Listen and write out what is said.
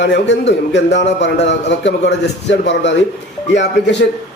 നമുക്ക് എന്താണോ പറയേണ്ടത് അതൊക്കെ നമുക്ക് ഇവിടെ ജസ്റ്റ് ആയിട്ട് പറഞ്ഞാൽ മതി. ഈ ആപ്ലിക്കേഷൻ.